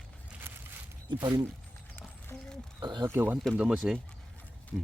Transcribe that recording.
이파리 이렇게 한 뼘 넘었어요.